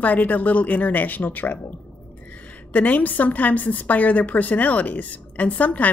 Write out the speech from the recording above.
Provided a little international travel. The names sometimes inspire their personalities, and sometimes